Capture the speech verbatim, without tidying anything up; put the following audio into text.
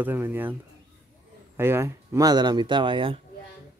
Estoy meneando. Ahí va, más de la mitad va ya.